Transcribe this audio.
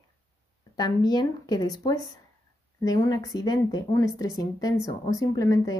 También que después de un accidente, un estrés intenso o simplemente